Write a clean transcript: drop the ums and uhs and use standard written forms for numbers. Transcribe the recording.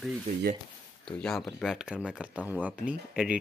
भी गई है। तो यहाँ पर बैठकर मैं करता हूँ अपनी एडिट।